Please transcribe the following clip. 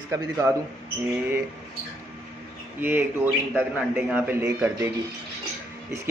इसका भी दिखा दूँ, ये 1-2 दिन तक ना अंडे यहाँ पे ले कर देगी। इसकी।